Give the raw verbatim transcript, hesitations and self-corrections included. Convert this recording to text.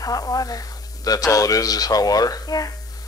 Hot water. That's all it is, just hot water? Yeah.